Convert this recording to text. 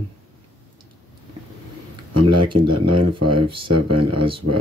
I'm liking that 957 as well.